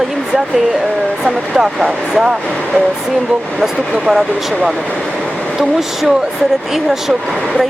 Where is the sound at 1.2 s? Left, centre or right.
Centre.